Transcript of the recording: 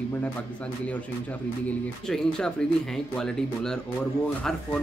है पाकिस्तान के लिए और शाहीन शाह अफरीदी के लिए। शाहीन शाह अफरीदी हैं क्वालिटी बॉलर और वो हर फॉर्म।